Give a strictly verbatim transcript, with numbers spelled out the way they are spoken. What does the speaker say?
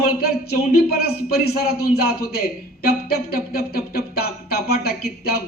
होळकर चौंडी परस परिसरातून जात होते. टप टप टप टप टप टप टाप टापा टाकीत त्या.